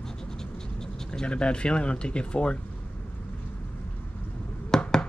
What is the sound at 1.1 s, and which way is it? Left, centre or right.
Speech, left.